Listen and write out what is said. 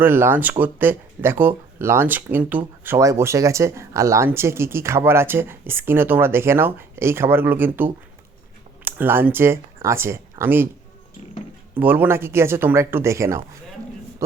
Lunch করতে। দেখো lunch কিন্তু সবাই বসে গেছে। আর লাঞ্চে কী কী খাবার আছে স্ক্রিনে তোমরা দেখে নাও। এই খাবারগুলো কিন্তু লাঞ্চে আছে, আমি বলবো না কী কী আছে, তোমরা একটু দেখে নাও। তো।